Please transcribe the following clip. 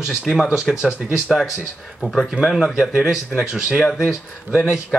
Συστήματος και της αστικής τάξης, που προκειμένου να διατηρήσει την εξουσία της δεν έχει